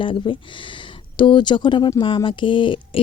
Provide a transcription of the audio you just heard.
লাগবে। তো যখন আমার মা আমাকে